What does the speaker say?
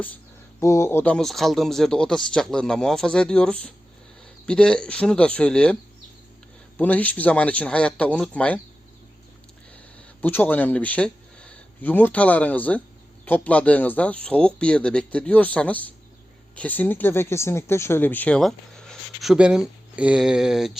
Bu odamız kaldığımız yerde oda sıcaklığında muhafaza ediyoruz. Bir de şunu da söyleyeyim. Bunu hiçbir zaman için hayatta unutmayın. Bu çok önemli bir şey. Yumurtalarınızı topladığınızda soğuk bir yerde bekletiyorsanız kesinlikle ve kesinlikle şöyle bir şey var. Şu benim.